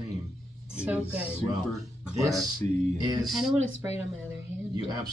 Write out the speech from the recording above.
So good. Super classy. I kind of want to spray it on my other hand. You absolutely.